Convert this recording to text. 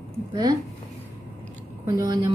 இப்போ கொஞ்சம் கொஞ்சம்.